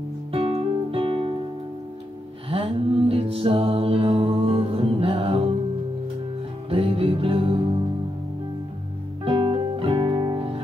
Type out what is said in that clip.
And it's all over now, baby blue.